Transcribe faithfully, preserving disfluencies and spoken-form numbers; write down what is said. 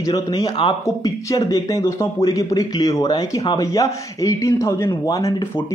जरूरत नहीं है, आपको पिक्चर देखते हैं दोस्तों पूरे के पूरे क्लियर हो रहा है कि हाँ भैया अठारह हज़ार एक सौ।